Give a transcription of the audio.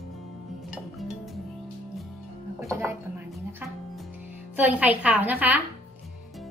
เราก็จะได้ประมาณนี้นะคะ ส่วนไข่ขาวนะคะ